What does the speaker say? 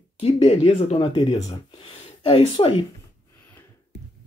Que beleza, dona Tereza. É isso aí.